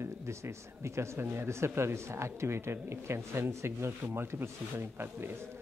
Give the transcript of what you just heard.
Disease, because when a receptor is activated, it can send signal to multiple signaling pathways.